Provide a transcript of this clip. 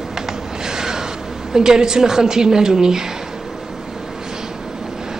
Ընկերությունը խնդիրներ ունի։